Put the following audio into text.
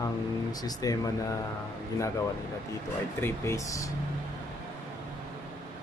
Ang sistema na ginagawa nila dito ay 3 phase.